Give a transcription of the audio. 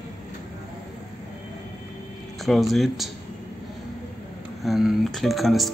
Close it and click on.